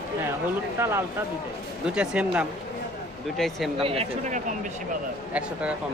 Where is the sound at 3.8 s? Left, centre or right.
Right.